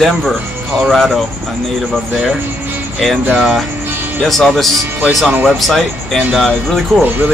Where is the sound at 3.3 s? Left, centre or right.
Centre.